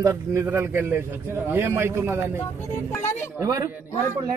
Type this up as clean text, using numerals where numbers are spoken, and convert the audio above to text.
నిద్రలకు వెళ్ళేసి వచ్చింది. ఏమైతున్నదని ఎవరు?